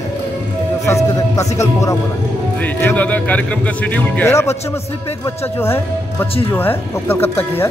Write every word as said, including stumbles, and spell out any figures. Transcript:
जो Sanskrit classical programme हो रहा है। जी, ये दादा कार्यक्रम का शेड्यूल क्या है? तेरह बच्चे में सिर्फ एक बच्चा जो है, बच्ची जो है वो कलकत्ता की है।